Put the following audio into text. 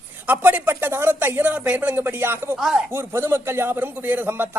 அப்படிப்பட்ட தானத்தை ஐயனார் பெயர் வழங்கும்படியாகவும் ஊர் பொதுமக்கள் யாவரும் குபேர சம்பத்தா.